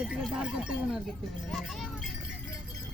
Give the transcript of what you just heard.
ঠিক আছে, আর করতে হবে না, আর করতে হবে না।